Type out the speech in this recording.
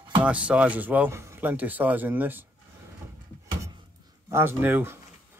Nice size as well, plenty of size in this. As new.